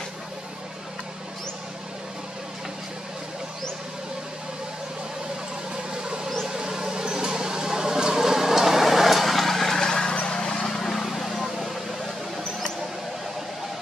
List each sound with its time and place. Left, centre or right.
6.0 s a sound: right; by 9.8 s centre
9.8 s vehicle: left
10.8 s vehicle: centre